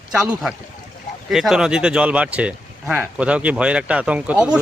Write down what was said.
চালু থাকে। এর তো নদীতে জল বাড়ছে। হ্যাঁ। কোথাও কি ভয়ের একটা আতঙ্ক?